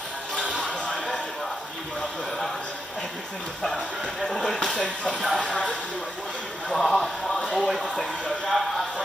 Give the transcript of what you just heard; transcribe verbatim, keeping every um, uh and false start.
Every single time. Always the same joke. Always the same joke.